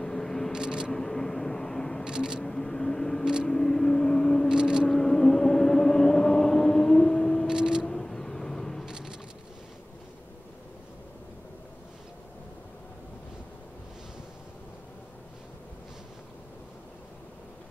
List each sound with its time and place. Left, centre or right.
0.0 s vehicle: centre
0.5 s vehicle: centre
0.9 s vehicle: centre
2.0 s a sound: centre
2.4 s vehicle: centre
4.5 s vehicle: centre
4.8 s vehicle: centre
7.4 s a sound: centre
7.8 s vehicle: centre
8.8 s a sound: centre